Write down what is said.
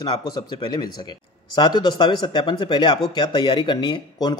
आपको सबसे पहले मिल सके। साथियों, दस्तावेज सत्यापन से पहले आपको क्या तैयारी करनी है, कौन